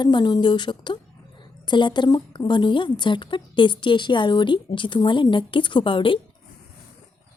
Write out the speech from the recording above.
बनवून देऊ शकतो. चला तर मग बनवूया झटपट टेस्टी अशी आळूवडी, जी तुम्हाला नक्कीच खूप आवडेल.